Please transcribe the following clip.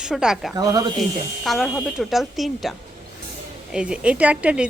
টাকা। কালার হবে এই যে কালার হবে টোটাল তিনটা। এই যে এটা একটা।